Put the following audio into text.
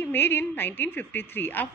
Made in 1953.